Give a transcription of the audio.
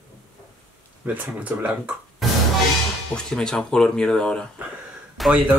Me echa mucho blanco. Hostia, me he echado color mierda ahora. Oye, tengo